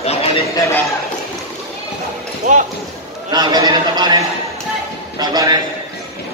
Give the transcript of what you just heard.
Nakuha ni Esteba. Nagawa na Tabanes. Tabanes.